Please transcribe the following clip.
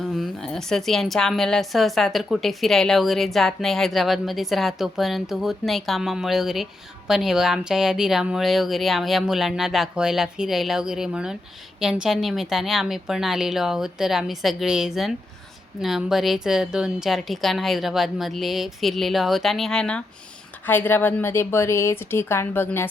असंच यांच्या आम्हाला सहसा तर कुठे फिरायला वगैरे जात नाही, हैदराबादमध्येच राहतो, परंतु होत नाही कामामुळे वगैरे. पण हे बघा, आमच्या या धीरामुळे वगैरे या मुलांना दाखवायला फिरायला वगैरे म्हणून यांच्या निमित्ताने आम्ही पण आलेलो आहोत. तर आम्ही सगळेजण बरेच 2-4 ठिकाण हैदराबादमधले फिरलेलो आहोत. आणि हा ना हैदराबादमध्ये बरेच ठिकाण बघण्यास.